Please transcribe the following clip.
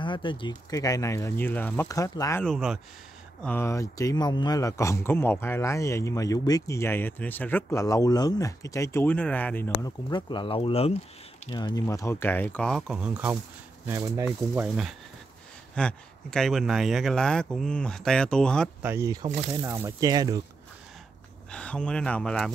Hết đó chị, cái cây này là như là mất hết lá luôn rồi. Chỉ mong là còn có một hai lá như vậy, nhưng mà Vũ biết như vậy thì nó sẽ rất là lâu lớn nè, cái trái chuối nó ra đi nữa nó cũng rất là lâu lớn. Nhưng mà thôi kệ, có còn hơn không. Nè bên đây cũng vậy nè ha, cái cây bên này cái lá cũng te tua hết, tại vì không có thể nào mà che được, không có thể nào mà làm.